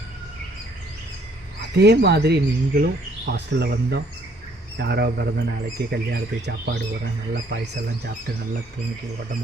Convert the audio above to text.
அதே மாதிரி நீங்களும் ஹாஸ்டலில் வந்தோம், யாரோ பிறந்த நாளைக்கு கல்யாணத்துக்கு சாப்பாடு வரோம், நல்லா பாயசெல்லாம் சாப்பிட்டு நல்லா தூங்கி உடம்பு.